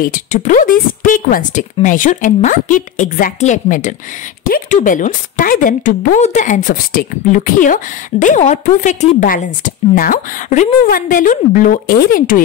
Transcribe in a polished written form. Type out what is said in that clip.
To prove this, take one stick, measure and mark it exactly at middle. Take two balloons, tie them to both the ends of stick. Look here, they are perfectly balanced. Now, remove one balloon, blow air into it.